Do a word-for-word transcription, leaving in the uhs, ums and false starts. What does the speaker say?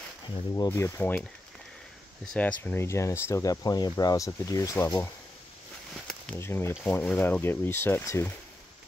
You know, there will be a point. This aspen regen has still got plenty of browse at the deer's level. There's gonna be a point where that'll get reset too.